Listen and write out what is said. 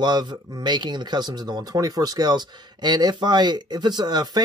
Love making the customs in the 1/24 scales, and if it's a